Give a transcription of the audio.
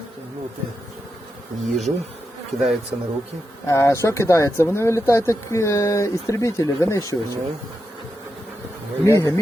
Тягнути їжу, кидаються на руки. А що кидається? Вони вилітають як істребителі, винищувачі. Ну, Міги.